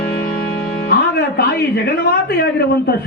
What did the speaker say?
ಆಗ ತಾಯಿ ಜಗನ್ಮಾತೆಯಾಗಿರುವಂತ.